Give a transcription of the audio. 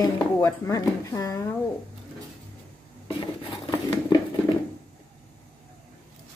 งบวดมันพร้าว